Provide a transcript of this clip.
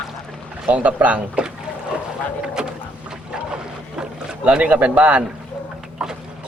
คลองตะปรัง แล้วนี่ก็เป็นบ้าน